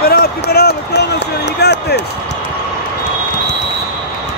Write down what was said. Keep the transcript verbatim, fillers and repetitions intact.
Keep it up, keep it up. Let's go, you got this.